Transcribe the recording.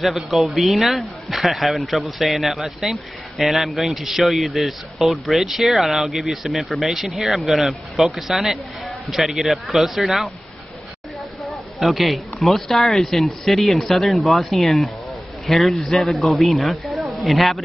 Herzegovina. Having trouble saying that last name. And I'm going to show you this old bridge here, and I'll give you some information here. I'm going to focus on it and try to get it up closer now. Okay, Mostar is in city in southern Bosnia and Herzegovina, inhabited.